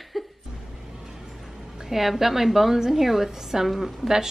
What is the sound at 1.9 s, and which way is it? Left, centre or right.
Speech, centre.